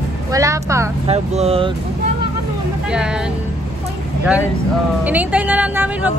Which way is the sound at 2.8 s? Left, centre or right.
Centre.